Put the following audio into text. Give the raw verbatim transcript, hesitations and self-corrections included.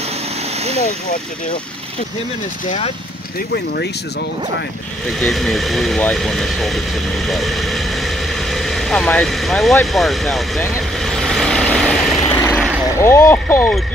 He knows what to do. Him and his dad, they win races all the time. They gave me a blue light when they sold it to me, but oh, my, my light bar's out, dang it. Oh,